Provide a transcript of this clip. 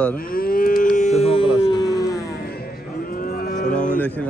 Telefon qilasiz. Assalomu alaykum.